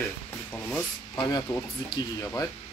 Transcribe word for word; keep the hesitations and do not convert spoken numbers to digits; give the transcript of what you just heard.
Telefonimiz память i o'ttiz ikki gigabayt.